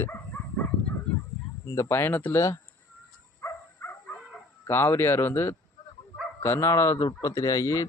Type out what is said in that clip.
இந்த பயணத்தில் காவிரி ஆறு வந்து கர்நாடகத்தில் உற்பத்தியாகி.